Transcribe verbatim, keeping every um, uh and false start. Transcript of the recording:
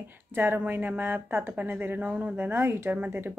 जाडो महिनामा तातो पानीमा धेरै नुहाउनु हुँदैन, हिटरमा धेरै।